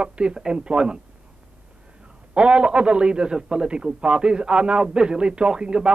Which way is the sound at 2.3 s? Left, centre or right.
Right.